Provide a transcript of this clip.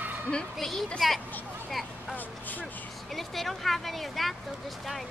They eat that fruit. And if they don't have any of that, they'll just die.